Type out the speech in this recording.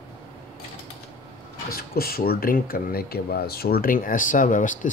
इसको सोल्डरिंग करने के बाद, सोल्डरिंग ऐसा व्यवस्थित।